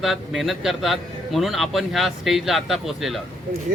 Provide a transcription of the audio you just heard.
मेहनत करतात, म्हणून आपण ह्या स्टेजला आता पोहोचलेलो आहोत.